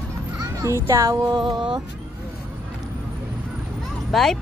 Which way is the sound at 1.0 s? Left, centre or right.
Right.